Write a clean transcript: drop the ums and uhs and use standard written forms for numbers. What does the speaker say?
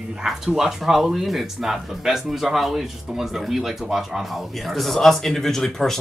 You have to watch for Halloween. It's not the best movies on Halloween. It's just the ones that we like to watch on Halloween. Yeah, this is us individually, personally.